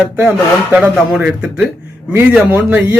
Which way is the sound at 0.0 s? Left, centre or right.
Centre.